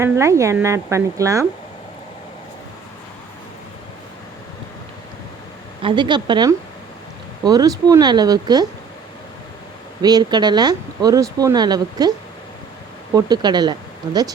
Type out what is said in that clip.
நல்லா எண்ணெய் ஆட் பண்ணிக்கலாம். அதுக்கப்புறம் ஒரு ஸ்பூன் அளவுக்கு வேர்க்கடலை, ஒரு ஸ்பூன் அளவுக்கு பொட்டுக்கடலை, அதாவது.